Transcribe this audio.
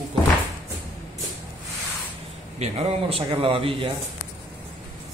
Bien, ahora vamos a sacar la babilla.